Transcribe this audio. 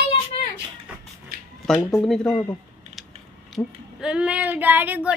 Tanggung tunggu ni cerita tu. Mama, daddy go.